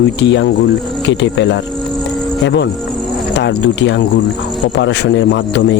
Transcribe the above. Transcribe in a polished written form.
দুইটি আঙ্গুল কেটে ফেলার এবং তার দুটি আঙ্গুল অপারেশনের মাধ্যমে।